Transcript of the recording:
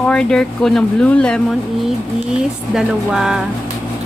Order ko ng Blue Lemonade is dalawa.